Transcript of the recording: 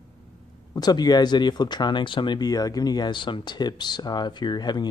What's up, you guys? Eddie at Fliptroniks. I'm going to be giving you guys some tips if you're having